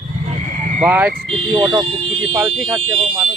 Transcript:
Bike, scooty, auto, টুকটুকি পাল্টি খাচ্ছে এবং মানুষ।